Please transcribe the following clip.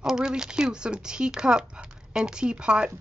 Oh, really cute. Some teacup and teapot